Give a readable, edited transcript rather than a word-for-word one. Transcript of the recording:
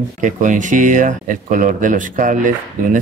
que coincida el color de los cables de un